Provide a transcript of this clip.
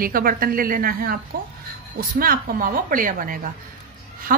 का बर्तन ले लेना है आपको, उसमें आपका मावा बढ़िया बनेगा। हम।